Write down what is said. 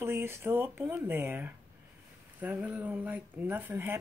It's still up on there. I really don't like nothing happening.